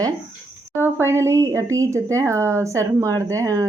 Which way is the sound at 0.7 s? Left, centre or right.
Right.